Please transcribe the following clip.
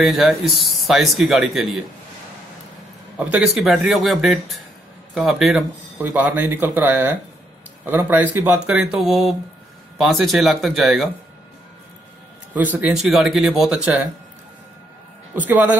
Range है इस size की गाड़ी के लिए। अभी तक इसकी बैटरी का कोई अपडेट कोई बाहर नहीं निकल कर आया है। अगर हम प्राइस की बात करें तो वो 5 से 6 लाख तक जाएगा, तो इस रेंज की गाड़ी के लिए बहुत अच्छा है। उसके बाद अगर